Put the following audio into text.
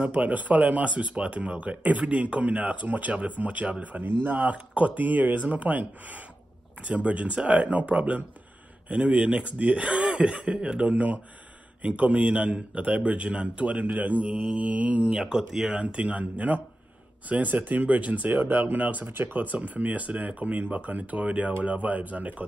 My point, just follow him and see which part him go. 'Cause every day him come in and ask how much yuh have left, how much yuh have left, and him nah cut him hair, yuh see mi point? So him bredrin seh, "Alright, no problem." Anyway, next day, I don't know, him come in and dat a bredrin and two a dem did a cut hair and thing and, yuh know. So him seh to him bredrin seh, "Yo, dog, mi nah ask yuh fi check out something fi mi yesterday." I come in back and the two a wi deh a hold a vibes and deh cut.